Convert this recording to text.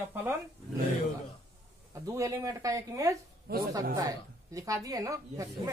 फलन नहीं होगा। दो एलिमेंट का एक इमेज हो सकता है, लिखा दिए ना।